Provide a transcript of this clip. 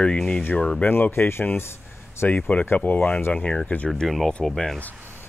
You need your bin locations. Say you put a couple of lines on here because you're doing multiple bins.